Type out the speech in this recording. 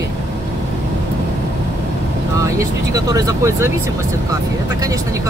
Есть люди, которые заходят в зависимость от кофе. Это, конечно, не